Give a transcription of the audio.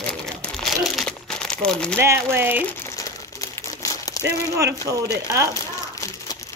So we're folding that way. Then we're going to fold it up.